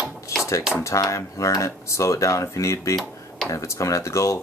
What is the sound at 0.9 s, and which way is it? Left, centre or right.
Speech, left.